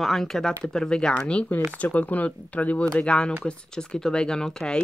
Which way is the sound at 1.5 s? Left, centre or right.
Left.